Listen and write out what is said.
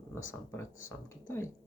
Насамперед сам Китай.